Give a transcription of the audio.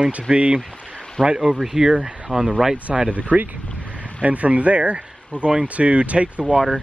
Going to be right over here on the right side of the creek. And from there, we're going to take the water.